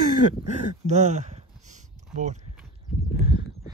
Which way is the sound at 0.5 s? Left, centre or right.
Centre.